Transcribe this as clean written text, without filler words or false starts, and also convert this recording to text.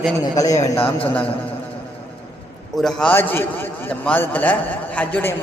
நீங்கள் களைய வேண்டாம்னு சொன்னாங்க. ஒரு ஹாஜி இந்த மாதத்தில் ஹஜ்ஜுடைய